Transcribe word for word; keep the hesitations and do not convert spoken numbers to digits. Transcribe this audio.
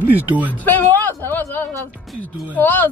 Please do it. Baby, woza, woza, woza. Please do it. Woza.